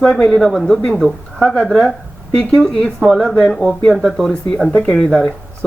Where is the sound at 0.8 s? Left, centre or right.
Centre.